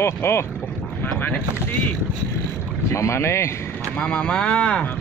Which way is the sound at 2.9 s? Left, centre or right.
Left.